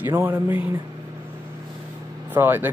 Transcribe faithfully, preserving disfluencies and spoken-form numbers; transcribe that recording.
You know what I mean? Felt like they